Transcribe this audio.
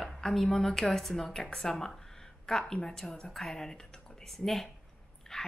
編み物教室のお客様が今ちょうど帰られたとこですね。はい。